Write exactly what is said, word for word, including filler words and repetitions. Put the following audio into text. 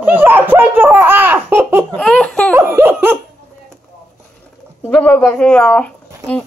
She got taste in her eye. Get right back here, y'all.